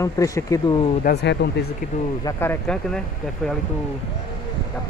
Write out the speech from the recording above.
Um trecho aqui das redondezas aqui do Jacarecanga, né? Que foi ali da